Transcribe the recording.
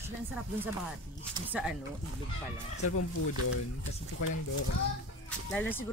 Ang sarap dun sa Batis, dun sa ano, ilog pala. Sarap ang po doon. Tapos ito ko lang doon. Lalo na siguro.